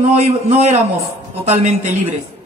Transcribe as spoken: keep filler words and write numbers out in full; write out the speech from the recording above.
No, no éramos totalmente libres.